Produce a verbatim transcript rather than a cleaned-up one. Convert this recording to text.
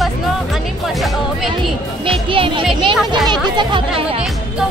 आणि मसा- अ, मेथी. मेथी आहे. मेन म्हणजे मेथीचा खाकरा आहे. त्यामध्ये.